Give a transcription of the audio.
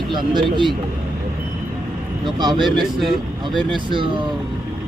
అందరికీ ఈ యొక్క అవేర్నెస్.